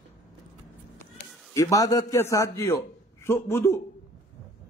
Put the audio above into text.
इबादत के साथ जियो, सो बुधु।